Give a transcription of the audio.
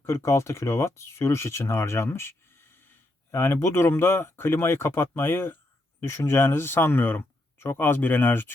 46 kW sürüş için harcanmış. Yani bu durumda klimayı kapatmayı düşüneceğinizi sanmıyorum. Çok az bir enerji.